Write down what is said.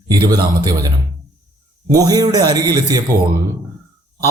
20-ാമത്തെ വചനം. ഗുഹയുടെ അരികിലെത്തിയപ്പോൾ.